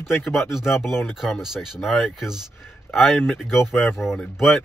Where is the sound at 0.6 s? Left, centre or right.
Left.